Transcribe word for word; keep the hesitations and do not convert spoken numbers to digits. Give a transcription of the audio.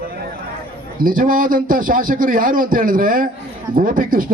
ನಿಜವಾದಂಥ ಶಾಸಕರು ಯಾರು ಅಂತ ಹೇಳಿದ್ರೆ ಗೋಪಿಕೃಷ್ಣ.